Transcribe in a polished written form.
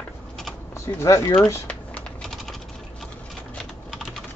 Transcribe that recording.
See, is that yours?